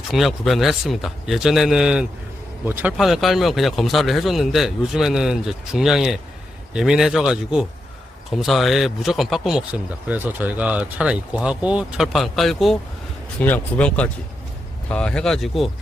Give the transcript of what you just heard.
중량 구변을 했습니다. 예전에는 뭐 철판을 깔면 그냥 검사를 해줬는데 요즘에는 이제 중량에 예민해져 가지고 검사에 무조건 빠꾸 먹습니다. 그래서 저희가 차량 입고하고 철판 깔고 중량 구변까지 다 해가지고.